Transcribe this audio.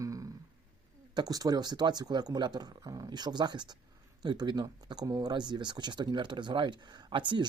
Таку створював ситуацію, коли акумулятор йшов в захист. Ну, відповідно, в такому разі високочастотні інвертори згорають. А ці